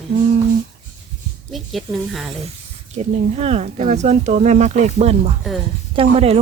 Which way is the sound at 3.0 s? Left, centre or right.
Right.